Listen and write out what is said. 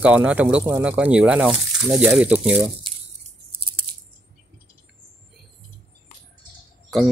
Còn nó trong lúc nó có nhiều lá non, nó dễ bị tụt nhựa. Còn.